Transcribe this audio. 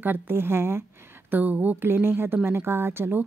करते हैं, तो वो क्लिनिक है। तो मैंने कहा चलो।